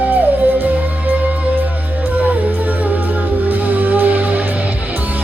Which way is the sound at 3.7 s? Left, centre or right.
Right.